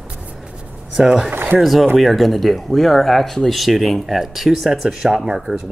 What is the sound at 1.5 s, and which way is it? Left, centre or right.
Speech, centre.